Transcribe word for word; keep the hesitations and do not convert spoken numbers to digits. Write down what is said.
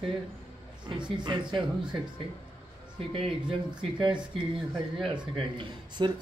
तर त्याची चर्चा होऊ शकते. ते काही एकदम टीकाच केली पाहिजे असं काही नाही. सर.